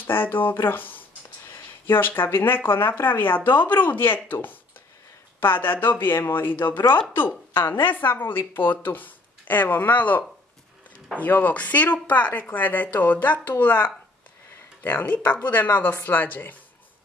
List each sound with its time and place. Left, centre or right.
0.0 s speech: left